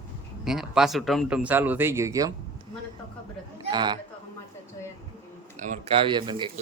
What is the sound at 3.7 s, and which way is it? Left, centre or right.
Speech, centre.